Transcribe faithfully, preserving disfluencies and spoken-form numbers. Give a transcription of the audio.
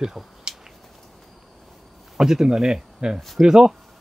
어쨌든 간에, 예. 그래서.